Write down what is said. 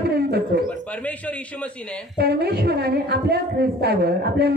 प्रेम करतो. पर परमेश्वर यीशु मसीह ने परमेश्वराने आपल्या ख्रिस्तावर, आपल्या.